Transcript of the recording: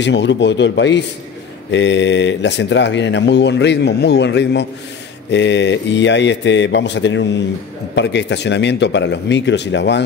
Muchísimos grupos de todo el país. Las entradas vienen a muy buen ritmo, muy buen ritmo. Y ahí vamos a tener un parque de estacionamiento para los micros y las vans.